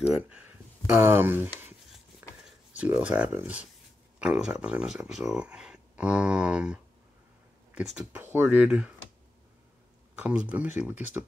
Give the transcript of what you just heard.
Good. See what else happens. What else happens in this episode? Gets deported. Comes. Let me see. What gets